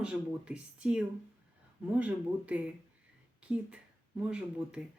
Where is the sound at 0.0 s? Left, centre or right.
Centre.